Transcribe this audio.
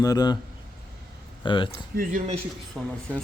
Evet. 120 eşit pistonlar.